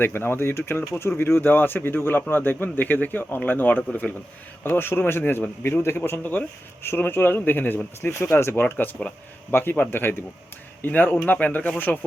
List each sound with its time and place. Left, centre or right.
0.0 s speech: left